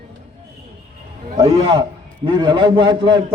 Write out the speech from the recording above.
అయ్యా, మీరు ఎలా మాట్లాడతారు?